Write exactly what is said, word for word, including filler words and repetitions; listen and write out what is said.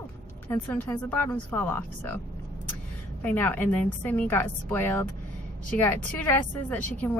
And sometimes the bottoms fall off, so find out. And then Sydney got spoiled. She got two dresses that she can wear.